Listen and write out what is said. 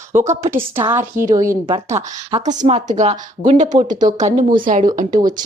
ఒకప్పటి star heroine భర్త అకస్మాత్తుగా గుండెపోటుతో కన్ను మూశాడు అంటూ వచ్చిన.